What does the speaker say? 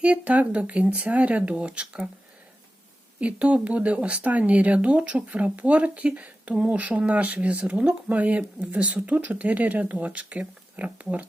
І так до кінця рядочка. І то буде останній рядочок в рапорті, тому що наш візерунок має висоту 4 рядочки рапорт.